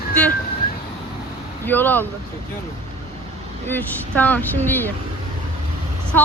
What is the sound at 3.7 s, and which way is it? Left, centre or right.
Speech, centre.